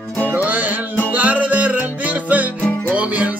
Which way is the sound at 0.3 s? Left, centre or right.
Right.